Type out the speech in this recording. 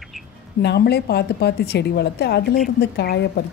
நாமளே பார்த்து பார்த்து செடி வளர்த்து அதிலிருந்து காயை பறித்து.